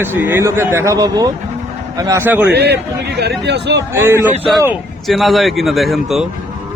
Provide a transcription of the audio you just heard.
এই লোকের দেখা পাবো আমি আশা করি। এই লোকটা চেনা যায় কিনা দেখেন তো।